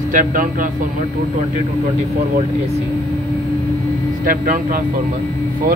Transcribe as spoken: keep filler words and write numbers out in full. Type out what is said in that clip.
Step down transformer two twenty to twenty-four volt A C. Step down transformer four.